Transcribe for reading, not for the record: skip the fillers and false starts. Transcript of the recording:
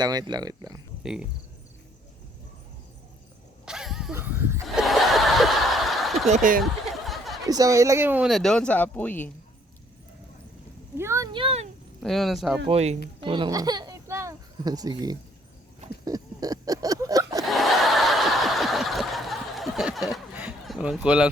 Wait lang, wait lang. Sige. Ayan. Isa, ilagay mo muna doon sa apoy. Yun, yun! Ayun, sa apoy. Kulang mo. Wait lang. Sige. Kulang.